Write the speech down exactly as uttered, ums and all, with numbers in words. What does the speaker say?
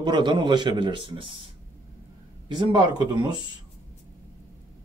Buradan ulaşabilirsiniz. Bizim barkodumuz.